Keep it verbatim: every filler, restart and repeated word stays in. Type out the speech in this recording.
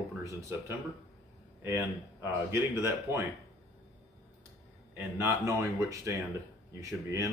Openers in September, and uh, getting to that point and not knowing which stand you should be in.